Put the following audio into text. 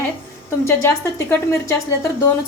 आहेत. तुमच्या जास्त तिखट मिरच्या असल्या तर 2च.